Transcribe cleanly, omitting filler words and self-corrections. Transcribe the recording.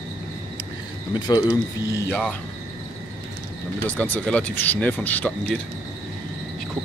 Damit wir irgendwie, ja, damit das Ganze relativ schnell vonstatten geht. Ich gucke.